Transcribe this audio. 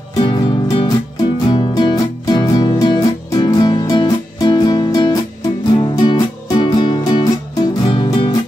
(no speech)